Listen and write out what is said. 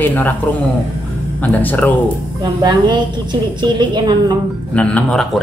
Ora krungu. Mandan seru. Brambange iki cilik-cilik ya nenem. Nenem ora kurang.